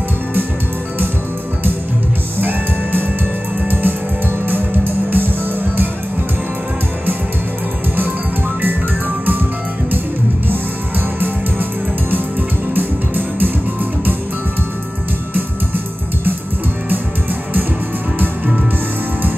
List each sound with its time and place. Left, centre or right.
2.3 s music: right
11.1 s music: right
12.7 s music: right